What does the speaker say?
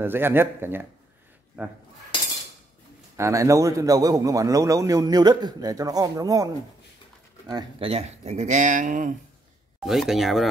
Dễ ăn nhất cả nhà. Đây. À lại nấu trên đầu với Hùng nó bảo nấu niêu đất để cho nó om cho nó ngon. Đây cả nhà, đấy cả nhà.